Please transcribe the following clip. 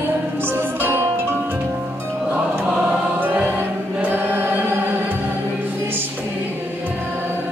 Sizde.